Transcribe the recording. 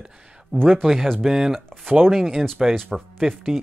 Ripley has been floating in space for 50